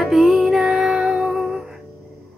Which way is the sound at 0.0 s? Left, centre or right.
Centre.